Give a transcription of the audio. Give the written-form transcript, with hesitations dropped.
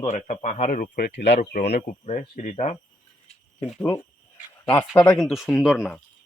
একটা পাহাড়ের উপরে, টিলার উপরে, অনেক উপরে সিঁড়িটা, কিন্তু রাস্তাটা কিন্তু সুন্দর না।